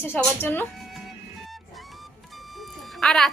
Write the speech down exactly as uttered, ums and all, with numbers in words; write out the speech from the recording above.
সবার জন্য। আর।